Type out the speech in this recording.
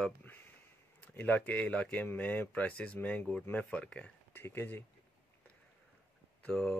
इलाके इलाके में प्राइसेस में गोट में फ़र्क है, ठीक है जी। तो।